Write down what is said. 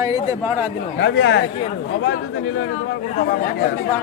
সবাই যদি নিলে তোমার কোনো।